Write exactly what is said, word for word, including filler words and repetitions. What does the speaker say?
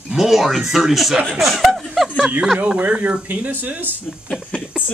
More in thirty seconds. Do you know where your penis is? It's